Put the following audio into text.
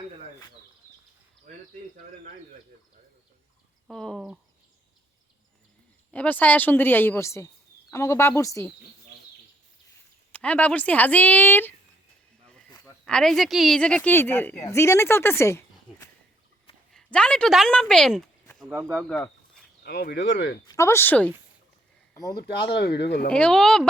ও এবার ছায়া সুন্দরী আইয়ে পড়ছে আমাকে বাবুর্চি। হ্যাঁ বাবুর্চি হাজির। আর এই যে কি, এই জায়গায় কি জিরানি চলতেছে? যান একটু ধান মাপবেন। আমার ভিডিও করবেন? অবশ্যই। আমার তো টাকা ভিডিও করলাম। ও।